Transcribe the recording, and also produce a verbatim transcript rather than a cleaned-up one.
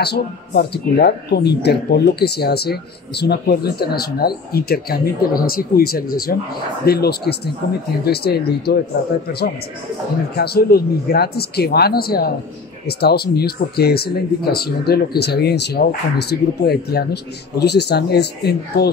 Caso particular, con Interpol lo que se hace es un acuerdo internacional, intercambio de inteligencia y judicialización de los que estén cometiendo este delito de trata de personas. En el caso de los migrantes que van hacia Estados Unidos, porque esa es la indicación de lo que se ha evidenciado con este grupo de haitianos, ellos están en pos.